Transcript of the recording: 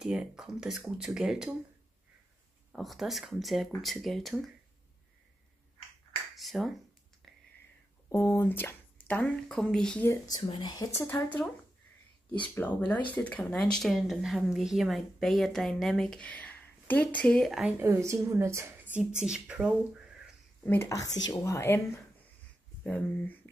Dir kommt das gut zur Geltung. Auch das kommt sehr gut zur Geltung. So. Und ja, dann kommen wir hier zu meiner Headset-Halterung. Die ist blau beleuchtet, kann man einstellen. Dann haben wir hier mein Beyerdynamic DT 770 Pro mit 80 OHM.